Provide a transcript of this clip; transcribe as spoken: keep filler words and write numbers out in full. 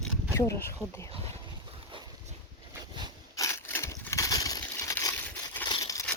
Вчора ж ходила.